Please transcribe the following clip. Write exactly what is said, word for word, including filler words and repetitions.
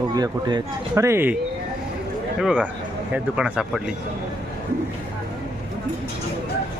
बघूया कुठे आहेत. अरे, हे बघा, ह्या दुकानात सापडली.